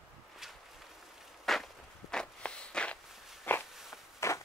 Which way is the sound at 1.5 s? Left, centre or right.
Centre.